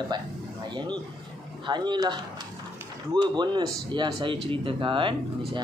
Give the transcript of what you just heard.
Dapat. Yang ni hanyalah dua bonus yang saya ceritakan. Ini saya.